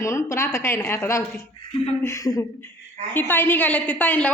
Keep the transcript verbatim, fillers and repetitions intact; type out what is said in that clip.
म्हणून, पण आता काय नाही, आता धावती. ही ताई निघाल्या, ती ताईंला.